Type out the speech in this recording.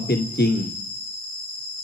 เป็นจริง